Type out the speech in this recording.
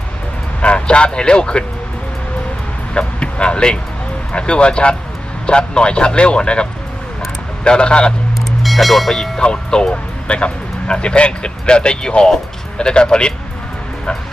ชาร์จให้เร็วขึ้น ครับเร่งคือว่าชาร์จหน่อยชาร์จเร็วนะครับ แล้วราคาก็ กระโดดไปอีกเท่าโตนะครับอาจจะแพงขึ้นแล้วแต่ยี่ห้อแล้วแต่การผลิต